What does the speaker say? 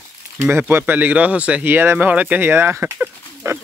Después peligroso, se hiede mejor que hieda.